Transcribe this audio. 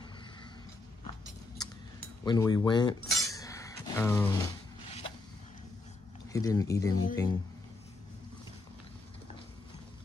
When we went, he didn't eat anything.